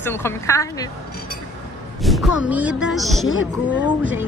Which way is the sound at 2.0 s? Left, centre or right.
Centre.